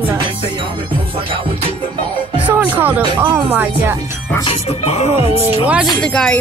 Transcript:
Someone called him. Oh my god. Holy, why did the guy